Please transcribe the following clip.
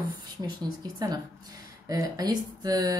W śmiesznie niskich cenach. A jest.